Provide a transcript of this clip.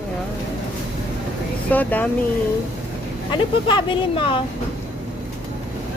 So dami. Ano pa pabili mo?